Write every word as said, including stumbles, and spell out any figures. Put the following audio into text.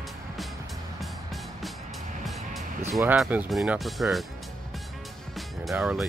This is what happens when you're not prepared. You're an hour late.